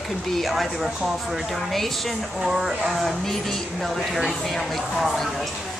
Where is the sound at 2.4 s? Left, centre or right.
Centre.